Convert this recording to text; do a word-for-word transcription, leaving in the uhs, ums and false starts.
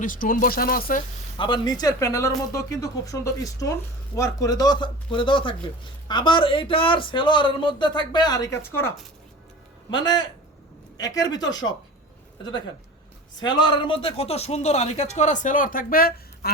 Stone বসানো আছে। আবার নিচের প্যানেলের মধ্যেও কিন্তু খুব সুন্দর স্টোন ওয়ার্ক করে দেওয়া থা- করে দেওয়া থাকবে। আবার এইটার সেলোয়ারের মধ্যে থাকবে আরি কাজ করা, মানে একের ভিতর সব। এই যে দেখেন, সেলোয়ারের মধ্যে কত সুন্দর আরি কাজ করা সেলোয়ার থাকবে।